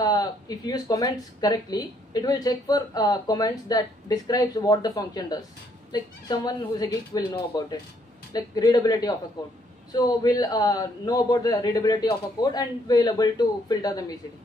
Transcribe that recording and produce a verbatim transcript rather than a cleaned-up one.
Uh, if you use comments correctly, it will check for uh, comments that describes what the function does. Like someone who's a geek will know about it, like readability of a code. So we'll uh, know about the readability of a code and we'll able to filter them easily.